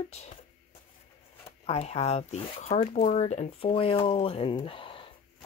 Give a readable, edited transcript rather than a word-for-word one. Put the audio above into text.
I have the cardboard and foil and